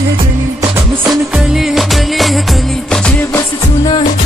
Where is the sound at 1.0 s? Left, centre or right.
Centre.